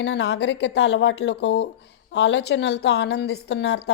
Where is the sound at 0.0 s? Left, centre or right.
Left.